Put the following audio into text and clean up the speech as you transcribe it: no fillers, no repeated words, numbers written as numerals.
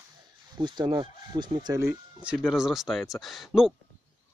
Пусть мицелий себе разрастается. Ну,